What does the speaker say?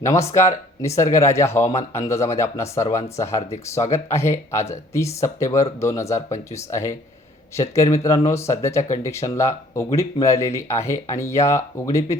नमस्कार, निसर्ग राजा हवामान अंदाजामध्ये आपणा सर्वांचं हार्दिक स्वागत आहे. आज 30 सप्टेंबर 2025 आहे. शेतकरी मित्रांनो, सध्याच्या कंडिशनला उघडीप मिळालेली आहे आणि या उघडीपीत.